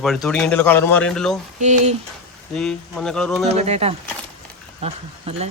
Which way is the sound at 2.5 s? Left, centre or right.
Centre.